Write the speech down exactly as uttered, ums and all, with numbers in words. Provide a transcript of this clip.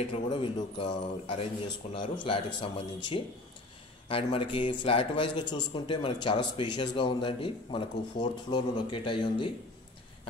కూడా వీళ్ళు అరేంజ్ చేసుకున్నారు ఫ్లాట్కి సంబంధించి. అండ్ మనకి ఫ్లాట్ వైజ్గా చూసుకుంటే మనకి చాలా స్పేషియస్గా ఉందండి. మనకు ఫోర్త్ ఫ్లోర్లో లొకేట్ అయ్యి ఉంది.